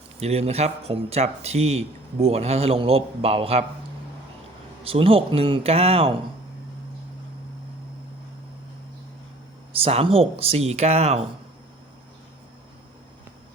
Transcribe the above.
อย่าลืมนะครับ ผมจับที่บวกนะครับถ้าลงลบเบาครับ 0619 3649